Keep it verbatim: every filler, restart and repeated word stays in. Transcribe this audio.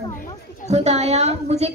खुदाया मुझे।